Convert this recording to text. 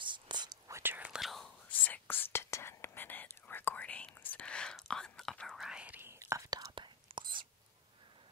Which are little 6 to 10 minute recordings on a variety of topics.